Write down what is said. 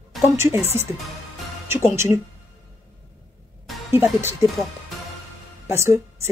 Comme tu insistes, tu continues, il va te traiter propre. Parce que c'est